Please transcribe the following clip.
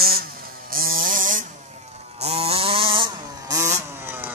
(no speech)